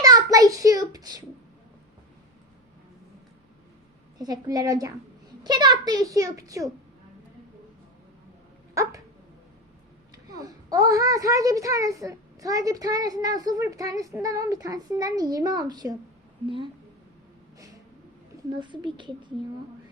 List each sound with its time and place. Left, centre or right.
0.0 s a child's voice: centre
4.2 s a child's voice: centre
8.7 s dog: centre
10.4 s a child's voice: centre
18.5 s speech: centre